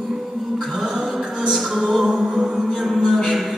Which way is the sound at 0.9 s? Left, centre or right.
Centre.